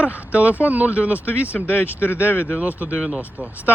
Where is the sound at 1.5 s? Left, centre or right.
Left.